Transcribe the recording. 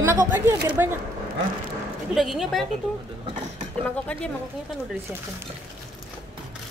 Mangkok aja biar banyak. Hah? Itu dagingnya banyak itu. Di mangkok aja, mangkoknya kan udah disiapin.